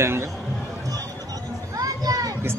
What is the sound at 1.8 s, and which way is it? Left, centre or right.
Children playing, right.